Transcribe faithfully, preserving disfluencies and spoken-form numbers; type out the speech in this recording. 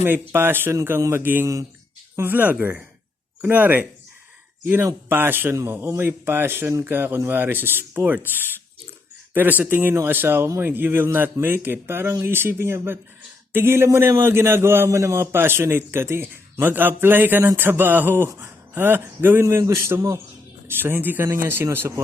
May passion kang maging vlogger. Kunwari, yun ang passion mo. O may passion ka, kunwari, sa sports. Pero sa tingin ng asawa mo, you will not make it. Parang isipin niya, but tigilan mo na yung mga ginagawa mo na mga passionate ka. Mag-apply ka ng trabaho. Ha? Gawin mo yung gusto mo. So, hindi ka na niya sinusuportahan.